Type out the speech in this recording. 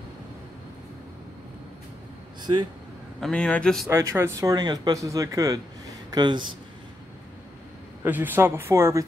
See? I mean, I tried sorting as best as I could, because as you saw before,